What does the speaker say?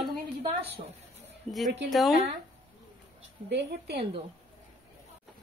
O milho de baixo. De porque ele tá derretendo.